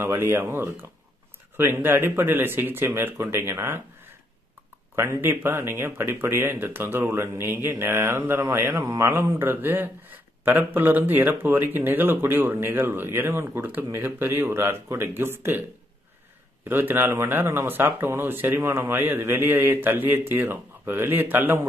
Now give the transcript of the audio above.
வழியாகவும் இருக்கும். ஸோ இந்த அடிப்படையில் சிகிச்சை மேற்கொண்டீங்கன்னா கண்டிப்பாக நீங்கள் படிப்படியாக இந்த தொந்தரவுல நீங்கள் நிரந்தரமாக, ஏன்னா மலம்ன்றது பிறப்பிலிருந்து இறப்பு வரைக்கும் நிகழக்கூடிய ஒரு நிகழ்வு. இறைவன் கொடுத்த மிகப்பெரிய ஒரு அற்கொடை கிஃப்ட்டு. 24 மணி நேரம் நம்ம சாப்பிட்ட உணவு செரிமானமாகி அது வெளியே தள்ளியே தீரும். அப்போ வெளியே தள்ள